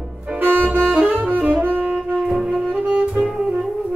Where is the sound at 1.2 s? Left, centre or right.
Right.